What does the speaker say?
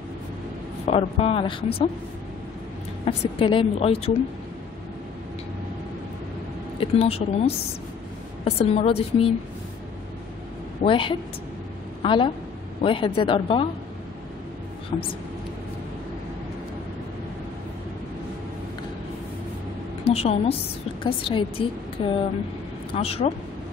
في 4 على 5. نفس الكلام ال I 2 12.5، بس المرة دي في مين؟ 1 على 1 زائد 4 5. 12.5 في الكسر هيديك 10.